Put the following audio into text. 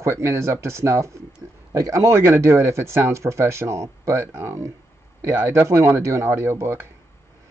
Equipment is up to snuff. Like, I'm only going to do it if it sounds professional, but yeah, I definitely want to do an audiobook.